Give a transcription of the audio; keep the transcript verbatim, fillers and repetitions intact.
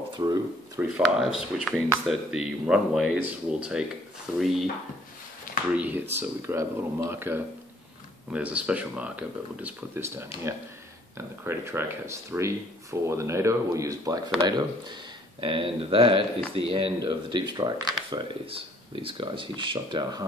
Through three fives, which means that the runways will take three, three hits. So we grab a little marker. And there's a special marker, but we'll just put this down here. And the crater track has three for the NATO. We'll use black for NATO. And that is the end of the deep strike phase. These guys, he shot down hard.